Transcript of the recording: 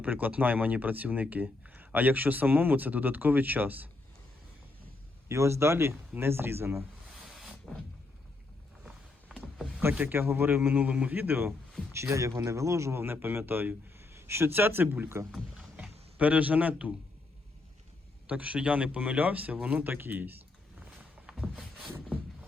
Наприклад, наймані працівники. А якщо самому, це додатковий час. І ось далі не зрізана. Так як я говорив в минулому відео, чи я його не виложував, не пам'ятаю, що ця цибулька пережене ту. Так що я не помилявся, воно так і є.